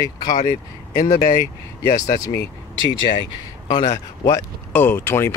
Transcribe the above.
Caught it in the bay. Yes, that's me, TJ. On a what? Oh, 20.